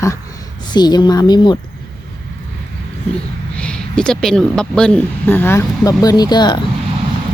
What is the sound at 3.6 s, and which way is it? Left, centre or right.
A woman's voice, centre.